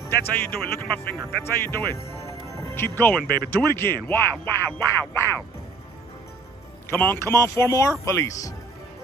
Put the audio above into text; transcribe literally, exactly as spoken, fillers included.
That's how you do it. Look at my finger. That's how you do it. Keep going, baby. Do it again. Wild, wild, wild, wild. Come on, come on. Four more. Police.